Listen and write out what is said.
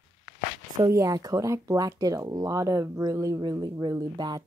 So yeah, Kodak Black did a lot of really, really, really bad